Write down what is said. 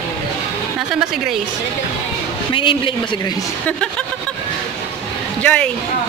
Nasaan ba si Grace? May nameplate ba si Grace? Joy!